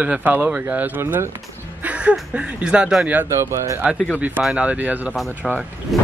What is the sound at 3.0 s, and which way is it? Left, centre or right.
Speech, right.